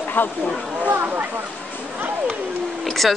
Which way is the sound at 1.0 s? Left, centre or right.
Right.